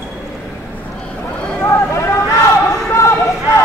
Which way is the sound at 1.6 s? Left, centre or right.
Left.